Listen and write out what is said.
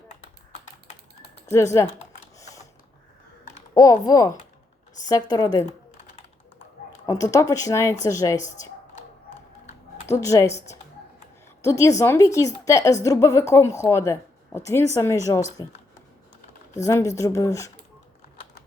Сюди, сюди. О, во! Сектор 1. От тут починається жесть. Тут жесть. Тут є зомбі, який з дробовиком ходить. От він самий жорсткий. Зомбі з дробовиком.